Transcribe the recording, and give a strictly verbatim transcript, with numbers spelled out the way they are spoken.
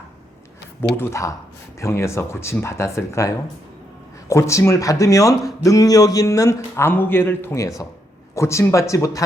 모두 다 병에서 고침 받았을까요? 고침을 받으면 능력 있는 아무개를 통해서, 고침받지 못한